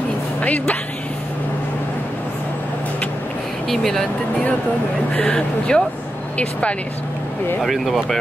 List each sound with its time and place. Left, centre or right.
0.4 s speech: left
3.6 s speech: centre
5.2 s speech: centre
7.6 s speech: centre